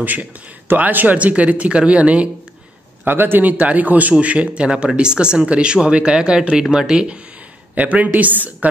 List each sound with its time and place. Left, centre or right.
0.0 s speech: right
3.1 s a man's voice: right; by 7.1 s centre
7.7 s a man's voice: right